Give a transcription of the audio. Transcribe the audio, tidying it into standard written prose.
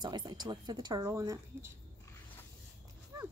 Always like to look for the turtle on that page.